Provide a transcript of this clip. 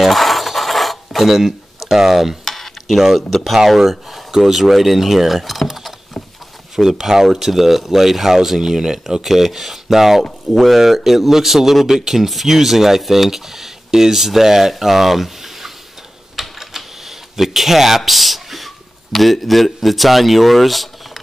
And then you know, the power goes right in here for the power to the light housing unit. Okay, now where it looks a little bit confusing, I think, is that the caps that's on yours.